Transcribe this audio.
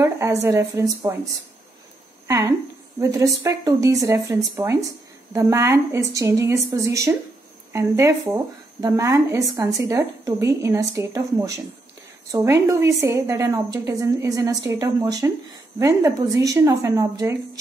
As the reference points. And with respect to these reference points, the man is changing his position and therefore the man is considered to be in a state of motion. So when do we say that an object is in a state of motion? When the position of an object